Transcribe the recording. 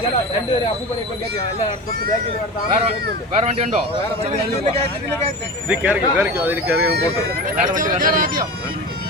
രണ്ടുപേരെ അപ്പൂപ്പനെ ഇപ്പം കയറ്റി. വേറെ വണ്ടി ഉണ്ടോ? ഇത് കയറിക്കോ, കയറിക്കോ, അതിൽ കയറി പോട്ടോ. വേറെ വണ്ടി.